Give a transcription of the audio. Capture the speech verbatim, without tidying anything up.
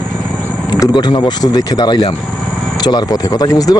দুর্ঘটনাবশত দেখে দাঁড়াইলাম চলার পথে, কথা কি বুঝতে?